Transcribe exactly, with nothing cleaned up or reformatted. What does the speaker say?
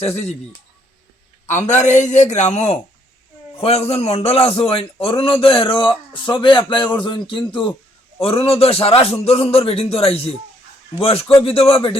GB. আমরার এই যে গ্রাম কয়েকজন মন্ডল আছেন, অরুণোদয়েরও সবে এপ্লাই করছেন, কিন্তু অরুণোদয় সারা সুন্দর সুন্দর বেটিন তোরাইছে, বয়স্ক বিধবা বেটি।